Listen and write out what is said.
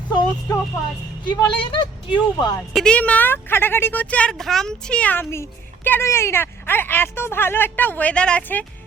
কি বলে যেন, টিউবার। দিদিমা খাটাখাটি করছে আর ঘামছি আমি, কেন জানি না। আর এত ভালো একটা ওয়েদার আছে।